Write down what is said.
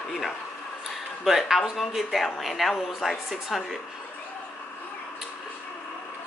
You know. But I was gonna get that one, and that one was like 600.